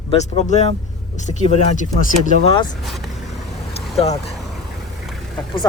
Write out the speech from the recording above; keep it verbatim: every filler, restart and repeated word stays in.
Без проблем. Ось такий варіантик у нас є для вас. Так. Так, позаду.